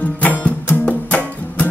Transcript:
(no speech)